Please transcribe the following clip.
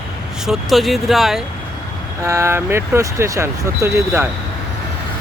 Satyajit Ray metro station, Satyajit Ray.